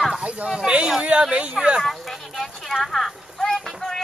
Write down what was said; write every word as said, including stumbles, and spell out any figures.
尾魚啊，尾魚啊！水裡面去了哈。